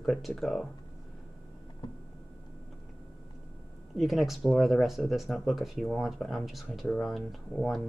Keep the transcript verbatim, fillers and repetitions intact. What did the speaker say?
Good to go. You can explore the rest of this notebook if you want, but I'm just going to run one.